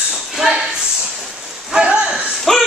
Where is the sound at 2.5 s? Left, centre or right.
Centre.